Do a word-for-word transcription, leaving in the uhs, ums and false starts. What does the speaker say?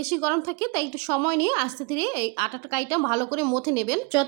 বেশি গরম থাকে, তাই একটু সময় নিয়ে আস্তে ধীরে এই আটাটা কাইটা ভালো করে মথে নেবেন।